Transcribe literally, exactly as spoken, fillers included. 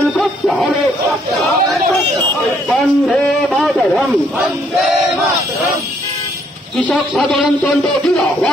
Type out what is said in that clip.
করতে হবে। বন্দে মাতরম। কৃষক সাধারণতন্ত্র জিন্দাবাদ।